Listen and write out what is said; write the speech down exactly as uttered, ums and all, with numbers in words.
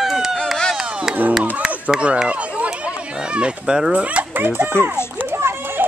Mm, struck her out. All right, next batter up. Here's the pitch.